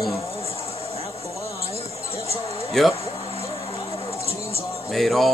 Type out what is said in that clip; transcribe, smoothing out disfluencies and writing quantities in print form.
Yep. Made all